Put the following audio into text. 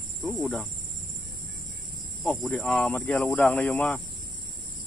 Tuh udang. Oh, gede amat gelo udang ieu mah.